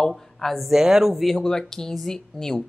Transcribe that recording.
A 0,15 Newton.